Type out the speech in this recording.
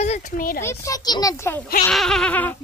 Those are tomatoes. We're picking the potato.